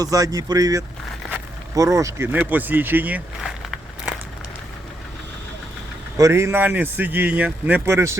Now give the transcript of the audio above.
Задній привід. Порожки не посічені. Оригінальні сидіння, не перешиті.